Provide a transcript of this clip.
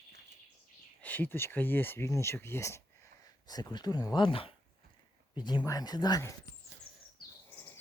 Щіточка є, віничок є. Все культурно, ладно. Підіймаємося далі.